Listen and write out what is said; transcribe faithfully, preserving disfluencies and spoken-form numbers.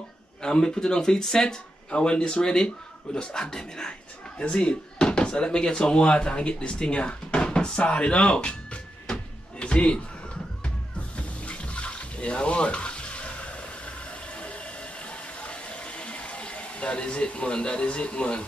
And me put it on for it set. And when this ready, we just add them in it. You see it? So let me get some water and get this thing here sorted out. You see it? Yeah, man. That is it, man. That is it, man.